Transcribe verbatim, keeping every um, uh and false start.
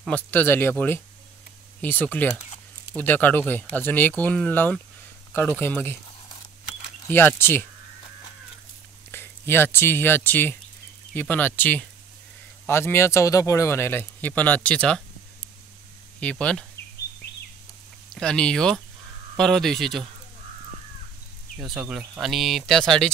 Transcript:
मस्त झाली या पोळी. ही सुकली आहे. उद्या काढू काय, अजून एक ऊन लावून काढू काय मग. ही आजची, ही आजची, ही आजची, ही पण आजची. आज मी या चौदा पोळ्या बनवल्या. ही पण आजचीच हा, ही पण. आणि ह्यो परवा दिवशीचो ह्यो सगळं. आणि त्या साडी.